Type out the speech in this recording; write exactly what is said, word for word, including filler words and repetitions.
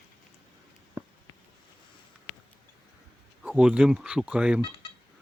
Ходимо, шукаємо.